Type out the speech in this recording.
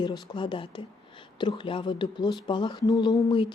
Розкладати. Трухляве дупло спалахнуло умить.